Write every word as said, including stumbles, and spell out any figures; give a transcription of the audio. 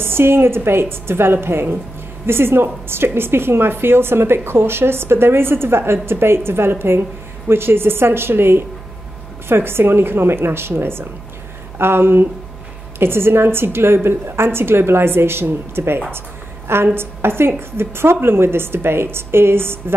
Seeing a debate developing. This is not strictly speaking my field, so I'm a bit cautious, but there is a, de- a debate developing which is essentially focusing on economic nationalism. Um, it is an anti-global, anti-globalization debate. And I think the problem with this debate is that